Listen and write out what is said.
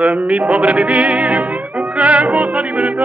Mi pobre vivir, que goza libertad.